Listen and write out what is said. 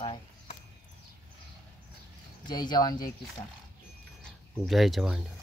Bye. जय जवान, जय किसान. जय जवान.